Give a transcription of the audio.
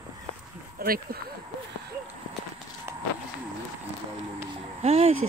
Aray ko. Ay, si